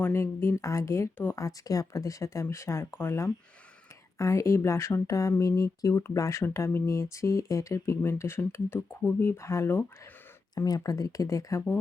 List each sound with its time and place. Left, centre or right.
0.0 s speech: left
1.5 s speech: left
10.6 s speech: left